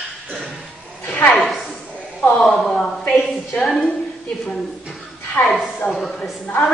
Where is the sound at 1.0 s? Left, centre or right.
Left.